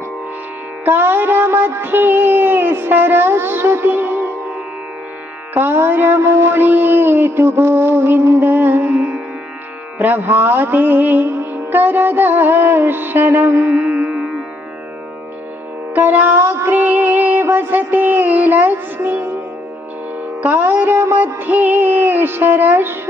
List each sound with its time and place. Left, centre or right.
0.8 s music: right
5.5 s music: right
13.7 s music: right
15.9 s music: right
16.3 s child singing: right
16.7 s music: right
20.5 s music: right